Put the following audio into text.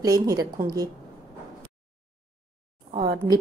Plane ही रखूँगी। और